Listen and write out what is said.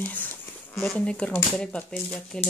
Voy a tener que romper el papel ya que